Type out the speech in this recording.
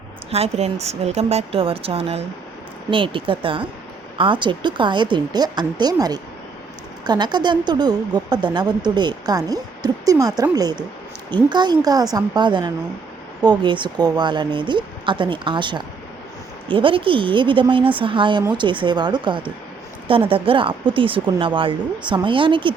Hi friends, welcome back to our channel. నేటి కథ ఆ చెట్టు కాయ తింటే అంతే మరి. కనకదంతుడు గొప్ప ధనవంతుడే, కానీ తృప్తి మాత్రం లేదు. ఇంకా ఇంకా సంపాదనను పోగేసుకోవాలనేది అతని ఆశ. ఎవరికి ఏ విధమైన సహాయము చేసేవాడు కాదు. తన దగ్గర అప్పు తీసుకున్న వాళ్ళు సమయానికి